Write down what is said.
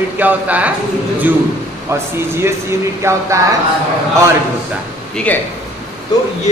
क्या होता है? जूल। और CGS unit क्या होता है? अर्ग होता है। ठीक है, तो ये।